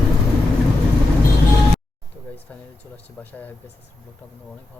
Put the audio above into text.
তো guys, finally চলে আসছি বাসায়। I hope guys, আজকের ব্লগটা আপনাদের অনেক ভালো।